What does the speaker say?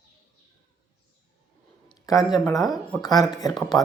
காஞ்ச மிளகா உங்கள் காரத்துக்கு ஏற்ப பார்த்து.